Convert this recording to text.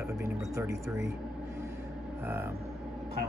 That would be number 33. Pile.